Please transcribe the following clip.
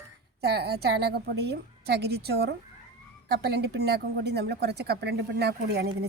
ചാണകപ്പൊടിയും ചകിരിച്ചോറും കപ്പലണ്ടി പിണ്ണാക്കും കൂടി നമ്മൾ കുറച്ച് കപ്പലണ്ടി പിണ്ണാക്ക് കൂടിയാണ് ഇതിന്.